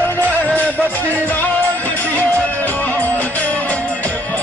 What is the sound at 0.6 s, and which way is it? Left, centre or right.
Music, left.